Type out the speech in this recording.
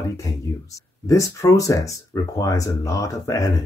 Can use. This process requires a lot of energy.